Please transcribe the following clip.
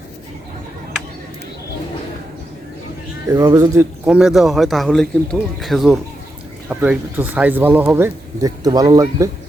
এভাবে যদি কমে দেওয়া হয় তাহলে কিন্তু খেজুর আপনার একটু সাইজ ভালো হবে, দেখতে ভালো লাগবে।